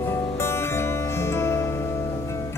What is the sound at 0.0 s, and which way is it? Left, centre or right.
Music, left.